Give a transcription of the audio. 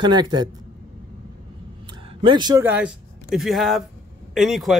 Connected. Make sure, guys, if you have any questions.